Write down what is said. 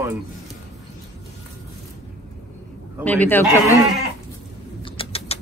And maybe they'll come in.